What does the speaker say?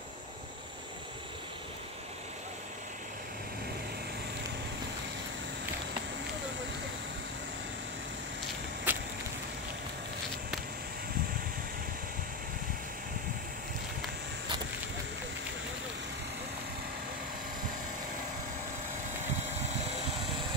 (no speech)